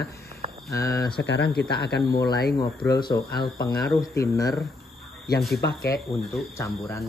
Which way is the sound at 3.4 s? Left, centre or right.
Centre.